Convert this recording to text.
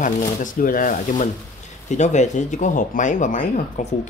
Hành người ta sẽ đưa ra lại cho mình. Thì nó về thì chỉ có hộp máy và máy thôi, còn phụ.